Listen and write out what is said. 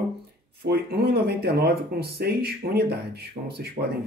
Foi R$ 1,99 com 6 unidades, como vocês podem ver.